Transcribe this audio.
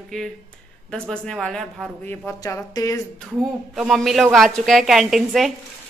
क्योंकि 10 बजने वाले हैं और बाहर हो गई है बहुत ज़्यादा तेज धूप। तो मम्मी लोग आ चुके हैं कैंटीन से।